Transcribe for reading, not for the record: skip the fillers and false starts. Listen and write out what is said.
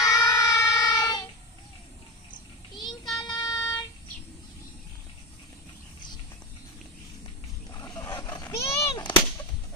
Pink color. Pink.